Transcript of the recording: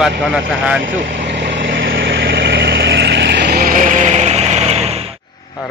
गर्न चाहन्छु।